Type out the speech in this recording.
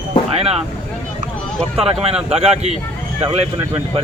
ఆయన కొత్త రకమైన దగాకి తెరలేపినటువంటి పరిస్థితి.